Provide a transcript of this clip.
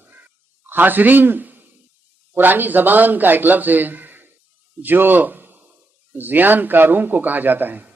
खासिरीन कुरानी ज़बान का एक लफ्ज़ है जो ज़ियान कारों को कहा जाता है।